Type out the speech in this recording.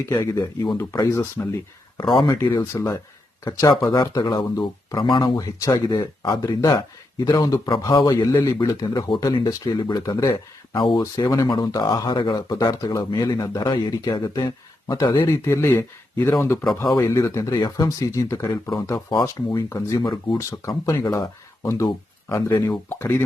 ಆಗಿದೆ ಈ ಒಂದು ಪ್ರೈಸಸ್ ನಲ್ಲಿ. ರಾ ಮೆಟೀರಿಯಲ್ಸ್ ಎಲ್ಲ, ಕಚ್ಚಾ ಪದಾರ್ಥಗಳ ಒಂದು ಪ್ರಮಾಣವು ಹೆಚ್ಚಾಗಿದೆ. ಆದ್ರಿಂದ ಇದರ ಒಂದು ಪ್ರಭಾವ ಎಲ್ಲೆಲ್ಲಿ ಬೀಳುತ್ತೆ ಅಂದ್ರೆ, ಹೋಟೆಲ್ ಇಂಡಸ್ಟ್ರಿಯಲ್ಲಿ ಬೀಳುತ್ತೆ. ಅಂದ್ರೆ ನಾವು ಸೇವನೆ ಮಾಡುವಂತಹ ಆಹಾರಗಳ ಪದಾರ್ಥಗಳ ಮೇಲಿನ ದರ ಏರಿಕೆ ಆಗುತ್ತೆ. ಮತ್ತೆ ಅದೇ ರೀತಿಯಲ್ಲಿ ಇದರ ಒಂದು ಪ್ರಭಾವ ಎಲ್ಲಿರುತ್ತೆ ಅಂದ್ರೆ, FMCG ಅಂತ ಕರೆಯಲ್ಪಡುವಂತಹ fast moving consumer goods ಕಂಪನಿಗಳ ಒಂದು, ಅಂದ್ರೆ ನೀವು ಖರೀದಿ.